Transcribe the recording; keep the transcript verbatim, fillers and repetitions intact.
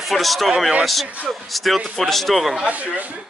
Voor de storm, jongens. Stilte voor de storm.